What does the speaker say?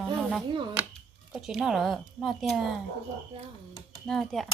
Nó có chuyện nào rồi nó tia nó tia.